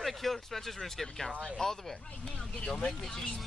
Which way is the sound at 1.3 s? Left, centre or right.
Left.